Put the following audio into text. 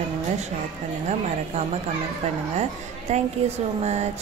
பண்ணுங்கள், ஷேர் பண்ணுங்கள், மறக்காமல் கமெண்ட் பண்ணுங்கள். Thank you so much.